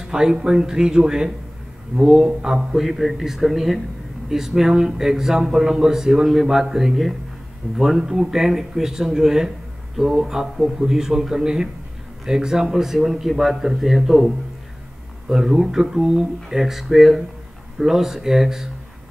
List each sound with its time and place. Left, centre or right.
0.0 s speech: centre
2.8 s speech: centre